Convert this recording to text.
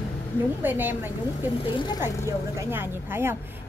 Nhúng bên em là nhúng kim tuyến rất là nhiều rồi cả nhà nhìn thấy không?